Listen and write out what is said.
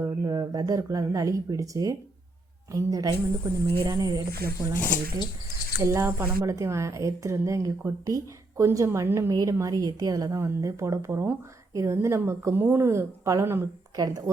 இந்த விதை இருக்குல்ல, அது வந்து அழுகி போயிடுச்சு. இந்த டைம் வந்து கொஞ்சம் மேடான இடத்துல போடலாம்னு சொல்லிட்டு எல்லா பனம்பழத்தையும் எடுத்துகிட்டு வந்து அங்கே கொட்டி கொஞ்சம் மண் மேடு மாதிரி ஏற்றி அதில் தான் வந்து போட போகிறோம். இது வந்து நமக்கு 3 பழம் நமக்கு கிடை.